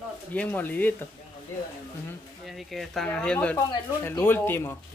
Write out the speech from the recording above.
Bien molidito. Bien molido en el molino. Y así que están haciendo el último.